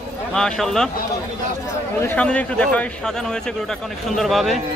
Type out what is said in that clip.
মাশাআল্লাহ। ওদের সামনে একটু দেখাই, সাজানো হয়েছে গরুটাকে অনেক সুন্দরভাবে।